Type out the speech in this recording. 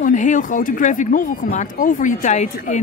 Een heel grote graphic novel gemaakt over je tijd.